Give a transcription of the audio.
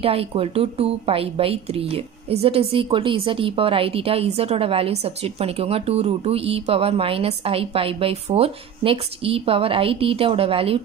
Theta equal to 2 pi by 3. Z is equal to z e power I theta. Z ஓட value substitute பண்ணிக்கோங்க, 2 root 2 e power minus I pi by 4. Next e power I theta ஓட value.